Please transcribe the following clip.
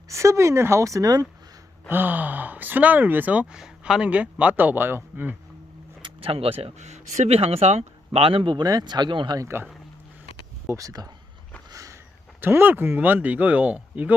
습이 있는 하우스는 순환을 위해서 하는 게 맞다고 봐요. 참고하세요. 습이 항상 많은 부분에 작용을 하니까. 봅시다. 정말 궁금한데 이거요. 이거.